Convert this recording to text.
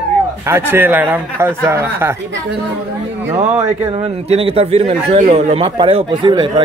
H, la gran pausa. No, es que no, tiene que estar firme el suelo, lo más parejo posible. Para